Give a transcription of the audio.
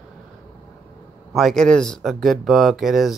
Like, it is a good book. It is